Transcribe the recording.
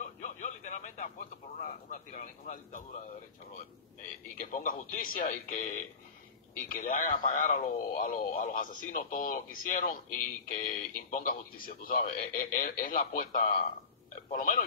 Yo literalmente apuesto por una tiranía, una dictadura de derecha, brother. Y que ponga justicia y que le haga pagar a los asesinos todo lo que hicieron y que imponga justicia, tú sabes. Es la apuesta, por lo menos.